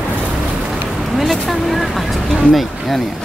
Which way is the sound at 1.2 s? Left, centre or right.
Centre.